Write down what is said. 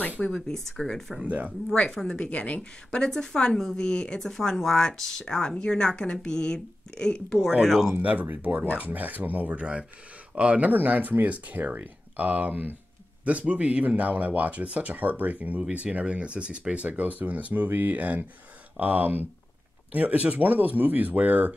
Like, we would be screwed from right from the beginning. But it's a fun movie. It's a fun watch. You're not going to be bored at all. You'll never be bored watching Maximum Overdrive. Number 9 for me is Carrie. This movie, even now when I watch it, it's such a heartbreaking movie, seeing everything that Sissy Spacek goes through in this movie. And, you know, it's just one of those movies where